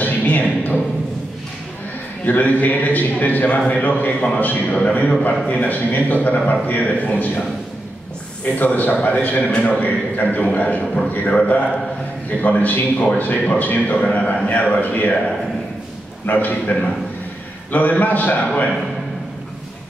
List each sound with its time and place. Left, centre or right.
0.0 s a sound: left
2.2 s a man's voice: left
8.5 s a man's voice: left
16.3 s a man's voice: left